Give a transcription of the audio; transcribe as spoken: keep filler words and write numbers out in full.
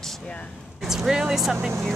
Yeah. It's really something beautiful.